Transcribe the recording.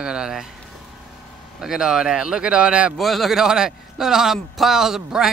Look at all that. Look at all that. Look at all that, boy. Look at all that. Look at all them piles of branches.